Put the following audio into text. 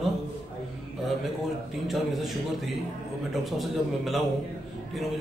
मेरे को 3-4 महीने से शुगर थी और मैं डॉक्टर साहब से जब मैं मिला हूँ तो इन्होंने।